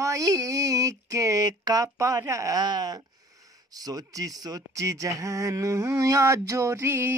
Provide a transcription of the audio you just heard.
के कपड़ा सोची सोची जानु जोरी।